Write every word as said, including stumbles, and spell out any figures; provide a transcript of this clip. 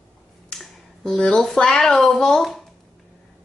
Little flat oval.